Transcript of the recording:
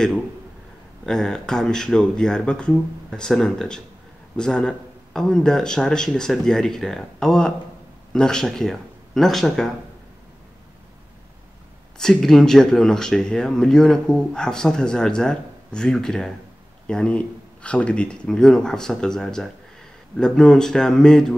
و قامیشلۆ و دیاربەکر و سەنەندەج. بزانە ئەوەندە شارەشی لەسەر دیاری کرایە. ئەوە نەخشەکەیە. نەخشەکە چ گرنگیەک لەو نەخشەی هەیە؟ 1,700,000 جار view کرایە، یعنی خەڵک دیتیتی 1,700,000 جار. لە بنەوە نووسرا made.